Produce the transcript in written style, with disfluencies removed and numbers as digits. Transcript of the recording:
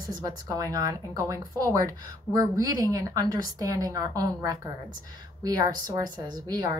Is what's going on, and going forward, we're reading and understanding our own records. We are sources, we are